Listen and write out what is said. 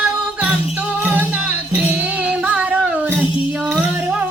ગમતું નથી. મારો રસિયો.